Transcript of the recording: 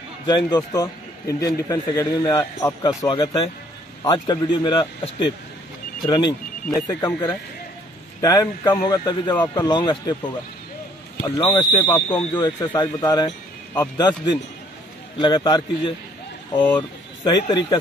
जय हिंद दोस्तों, Indian defence academy में आपका स्वागत है। आज का वीडियो मेरा स्टेप रनिंग कैसे कम करें। टाइम कम होगा तभी जब आपका लॉन्ग स्टेप होगा। और लॉन्ग स्टेप आपको हम जो एक्सरसाइज बता रहे हैं, आप 10 दिन लगातार कीजिए और सही तरीका।